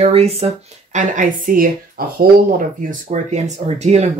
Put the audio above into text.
Aries, and I see a whole lot of you Scorpions are dealing